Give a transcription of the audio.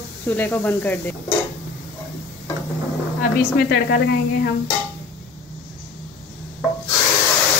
चूल्हे को बंद कर दें। अब इसमें तड़का लगाएंगे हम।